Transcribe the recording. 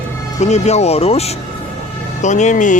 To nie Białoruś, to nie mi.